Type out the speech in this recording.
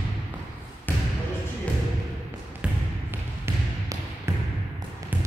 Możesz przyjechać.